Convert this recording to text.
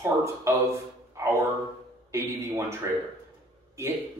Part of our ADV1 trailer. It